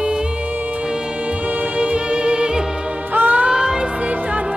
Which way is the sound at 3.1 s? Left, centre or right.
Right.